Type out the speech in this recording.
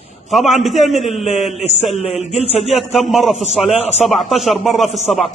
طبعا بتعمل الجلسة ديت كم مرة في الصلاة؟ 17 مرة في ال 17.